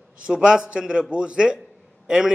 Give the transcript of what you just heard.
સુભાષચંદ્ર બોઝે એમણે.